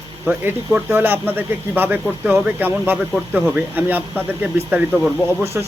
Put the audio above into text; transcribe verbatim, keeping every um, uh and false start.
তো এটি করতে হলে আপনাদেরকে কিভাবে করতে হবে, কেমনভাবে করতে হবে, আমি আপনাদেরকে বিস্তারিত বলবো। অবশ্যই।